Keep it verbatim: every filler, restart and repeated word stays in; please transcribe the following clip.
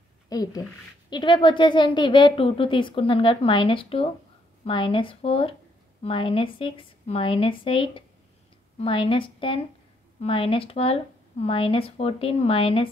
eighteen. ఇటువైపు వచ్చేసి ఏంటి, ఇవే టూ టూ తీసుకుంటున్నాను కాబట్టి minus two, minus four, minus six, minus eight, minus ten, minus twelve, minus fourteen, minus.